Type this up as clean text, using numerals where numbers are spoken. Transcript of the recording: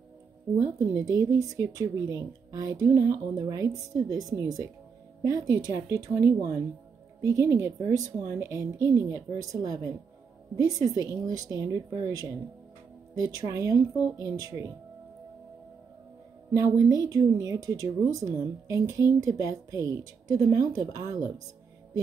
Welcome to Daily Scripture Reading. I do not own the rights to this music. Matthew chapter 21, beginning at verse 1 and ending at verse 11. This is the English Standard Version. The Triumphal Entry. Now when they drew near to Jerusalem and came to Bethphage, to the Mount of Olives,